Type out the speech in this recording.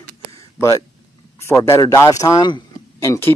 But for a better dive time and keep